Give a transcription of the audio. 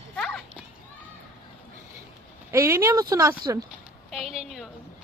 Eğleniyor musun Asrın? Eğleniyorum.